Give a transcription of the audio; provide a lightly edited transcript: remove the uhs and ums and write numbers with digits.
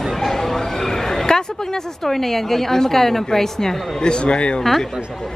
Kaso pag nasa store na yan, ganyan, ano magkano ng price niya? This is right here. Huh?